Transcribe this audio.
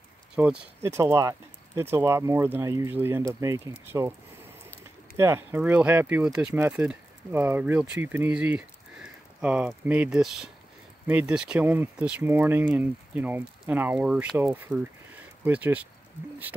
So it's a lot. It's a lot more than I usually end up making. So yeah, I'm real happy with this method. Real cheap and easy. Made this kiln this morning in, you know, an hour or so with just